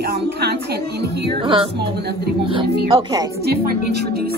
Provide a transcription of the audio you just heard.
Content in here is small enough that it won't interfere. Okay. It's different introducing.